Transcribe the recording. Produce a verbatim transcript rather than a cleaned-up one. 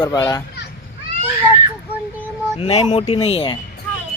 बाळा. नाही, मोठी नाही आहे.